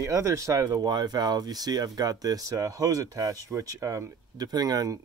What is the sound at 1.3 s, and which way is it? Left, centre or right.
Speech, right.